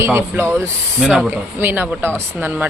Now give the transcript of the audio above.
ఇది బ్లౌజ్. మీనా బుట్ట. మీనా బుట్ట వస్తుంది అనమాట.